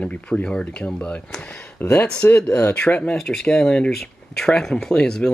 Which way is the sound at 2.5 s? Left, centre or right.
Left.